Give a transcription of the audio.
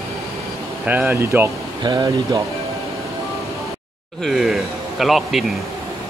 Prairie dog Prairie dog ก็คือกระรอกดิน